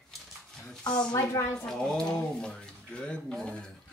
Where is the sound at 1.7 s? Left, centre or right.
Centre.